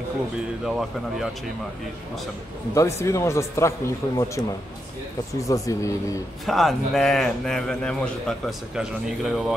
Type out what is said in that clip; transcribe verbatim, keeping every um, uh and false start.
Klub i da ovakve navijače ima i u Srbiji. Da li si vidio možda strah u njihovim očima kad su izlazili ili... Pa ne, ne, ne može tako da se kaže, oni igraju.